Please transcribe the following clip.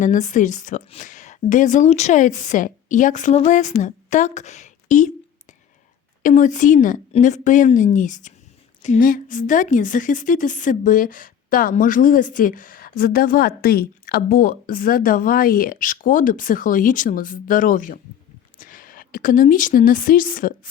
Насильство, де залучається як словесна, так і емоційна невпевненість, нездатність захистити себе та можливості задавати або задаває шкоду психологічному здоров'ю. Економічне насильство.